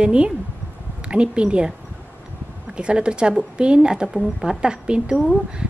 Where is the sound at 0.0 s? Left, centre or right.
Centre.